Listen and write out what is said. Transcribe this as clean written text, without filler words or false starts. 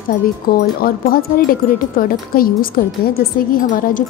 फेविकॉल और बहुत सारे डेकोरेटिव प्रोडक्ट का यूज़ करते हैं, जिससे कि हमारा जो